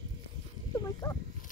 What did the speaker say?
Oh my God.